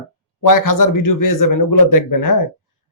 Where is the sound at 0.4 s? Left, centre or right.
Left.